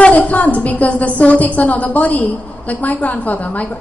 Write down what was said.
They can't, because the soul takes another body. Like my grandfather.